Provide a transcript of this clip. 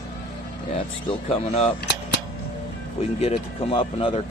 Yeah, it's still coming up. If we can get it to come up another